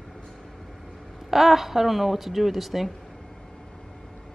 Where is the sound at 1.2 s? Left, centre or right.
Centre.